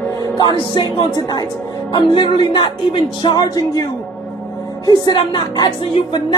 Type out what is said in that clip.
God is saying on tonight, I'm literally not even charging you. He said, I'm not asking you for nothing.